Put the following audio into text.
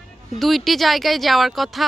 দুইটি জায়গায় যাওয়ার কথা।